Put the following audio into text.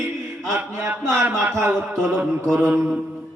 আপনি আপনার মাথা উত্তোলন করুন।